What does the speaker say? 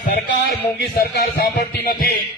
સરકાર મૂંગી સરકાર સાંભળતી નથી.